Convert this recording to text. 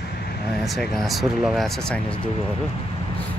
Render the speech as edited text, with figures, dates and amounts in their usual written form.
यहाँ चाहिँ घाँसहरू लगाएको छ, चाइनिज दुबोहरू।